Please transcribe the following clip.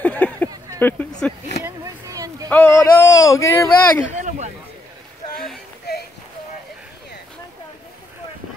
Ian, where's Ian? Oh no! Get your bag! Little one.